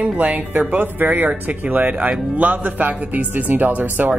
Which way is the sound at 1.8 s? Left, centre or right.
Right.